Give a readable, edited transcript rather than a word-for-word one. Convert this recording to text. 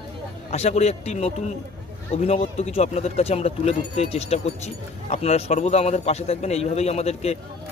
আশা করি একটি নতুন অভিনবত্ব কিছু আপনাদের কাছে আমরা তুলে ধরতে চেষ্টা করছি। আপনারা সর্বদা আমাদের পাশে থাকবেন, এইভাবেই আমাদেরকে।